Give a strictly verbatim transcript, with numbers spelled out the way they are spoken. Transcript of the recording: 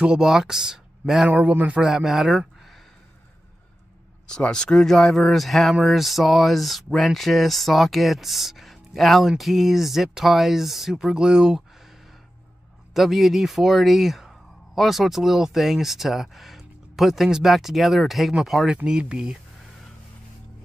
Toolbox, man or woman for that matter. It's got screwdrivers, hammers, saws, wrenches, sockets, Allen keys, zip ties, super glue, W D forty, all sorts of little things to put things back together or take them apart if need be.